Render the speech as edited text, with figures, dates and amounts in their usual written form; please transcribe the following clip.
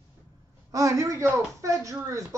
All right, here we go. Fedor's.